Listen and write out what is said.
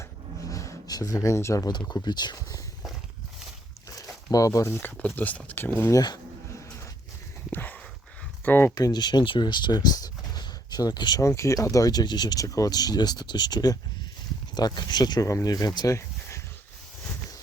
Się wymienić albo dokupić. Bo obornika pod dostatkiem u mnie. No. Około 50 jeszcze jest sianokiszonki, a dojdzie gdzieś jeszcze około 30, coś czuję. Tak przeczuwam mniej więcej.